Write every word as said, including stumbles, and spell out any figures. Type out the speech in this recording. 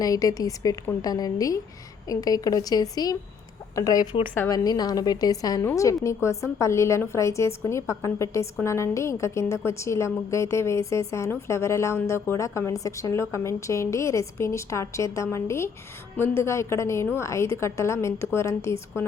నైటే తీసి పెట్టుకుంటానండి. ఇంకా ఇక్కడ వచ్చేసి డ్రై ఫ్రూట్స్ అవన్నీ నానబెట్టేశాను. చట్నీ కోసం పల్లీలను ఫ్రై చేసుకుని పక్కన పెట్టేసుకున్నానండి. ఇంకా కిందకు వచ్చి ఇలా ముగ్గు అయితే వేసేసాను. ఫ్లేవర్ ఎలా ఉందో కూడా కమెంట్ సెక్షన్లో కమెంట్ చేయండి. రెసిపీని స్టార్ట్ చేద్దామండి. ముందుగా ఇక్కడ నేను ఐదు కట్టల మెంతుకూరని తీసుకున్నాను.